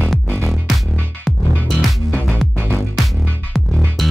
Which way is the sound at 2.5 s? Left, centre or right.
Right.